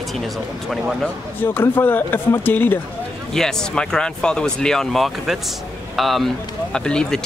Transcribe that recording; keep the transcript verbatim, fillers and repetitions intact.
eighteen years old, I'm twenty-one now. Is your grandfather a former D A leader? Yes, my grandfather was Leon Markovitz. Um, I believe the